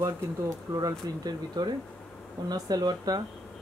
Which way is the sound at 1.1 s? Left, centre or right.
Right.